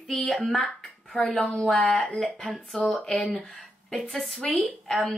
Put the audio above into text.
The MAC Pro Longwear Lip Pencil in Bittersweet.